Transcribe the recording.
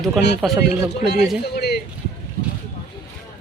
দোকান প্রাসাদগুলো সব খুলে দিয়েছে।